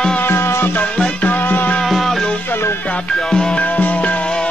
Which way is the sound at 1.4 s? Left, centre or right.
Left.